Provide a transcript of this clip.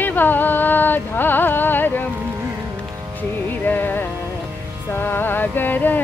ದೇವಾಧಾರಂ ಕ್ಷೀರ ಸಾಗರ.